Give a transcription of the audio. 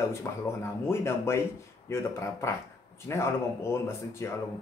ច្បាស់លាស់ណាមួយដើម្បីយកទៅប្រើប្រាស់។ ដូច្នេះអស់លោកបងប្អូន បើសិនជាអស់លោក